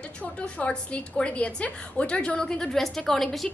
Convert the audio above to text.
একটা ছোট short slit করে দিয়েছে, ওইটার জন্য কিন্তু ড্রেসটাকে অনেক বেশি।